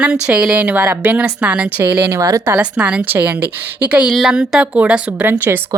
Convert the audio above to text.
చేయలేని వారు, అభ్యంగన స్నానం చేయలేని వారు తల స్నానం చేయండి. ఇక ఇల్లంతా కూడా శుభ్రం చేసుకొని.